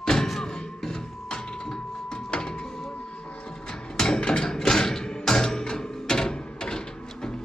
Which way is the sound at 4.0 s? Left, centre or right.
Centre.